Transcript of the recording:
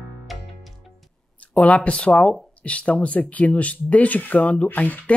Olá, pessoal. Estamos aqui nos dedicando à